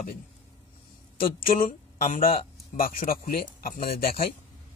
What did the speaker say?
তো চলুন আমরা বাক্সটা খুলে আপনাদের দেখাই।